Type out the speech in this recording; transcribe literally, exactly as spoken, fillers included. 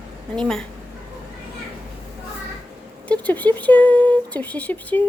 มานี่มา จุบจุบจุบจุบจุบจุบจุบจุ